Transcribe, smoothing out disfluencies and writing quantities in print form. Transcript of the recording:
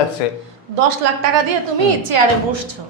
লাগছে। 10 লাখ টাকা দিয়ে তুমি চেয়ারে বসছো।